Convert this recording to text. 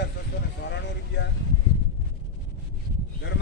694 રૂપિયા.